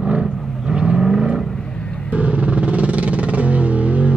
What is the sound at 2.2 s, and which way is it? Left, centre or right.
Music, right.